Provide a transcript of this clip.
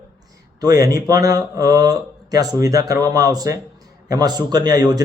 તો એની પણ ત્યાં સુવિધા કરવામાં આવશે. એમાં સુકન્યા યોજના.